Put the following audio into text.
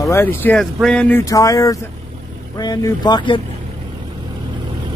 Alrighty, she has brand new tires, brand new bucket.